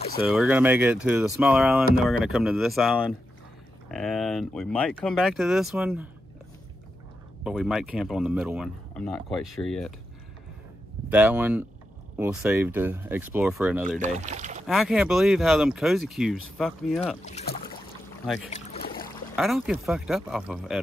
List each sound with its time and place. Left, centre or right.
0.2 s speech: centre
7.4 s speech: centre
11.1 s speech: centre
13.8 s speech: right
14.7 s speech: centre
17.2 s speech: left
18.2 s speech: centre
18.5 s boat: left
19.3 s speech: centre